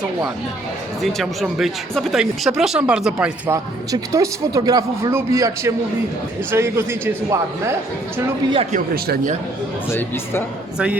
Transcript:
Są ładne. Zdjęcia muszą być. Zapytajmy, przepraszam bardzo Państwa, czy ktoś z fotografów lubi, jak się mówi, że jego zdjęcie jest ładne? Czy lubi jakie określenie? Zajebista?